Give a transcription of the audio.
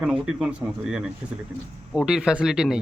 এখানে ওটির কোনো সমস্যা ইয়ে নেই, ফেসিলিটি নেই। ওটির ফ্যাসিলিটি নেই।